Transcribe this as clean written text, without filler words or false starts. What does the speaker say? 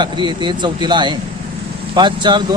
साक्री येथे चौथीला आहे. 5/4.